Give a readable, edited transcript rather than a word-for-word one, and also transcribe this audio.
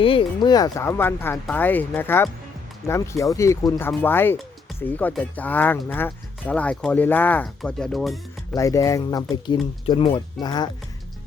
นี้เมื่อ 3 วันผ่านไปนะครับ น้ำเขียวที่คุณทำไว้สีก็จะจางนะฮะสาหร่ายคลอเรลล่าก็จะโดนไรแดงนำไปกินจนหมดนะฮะ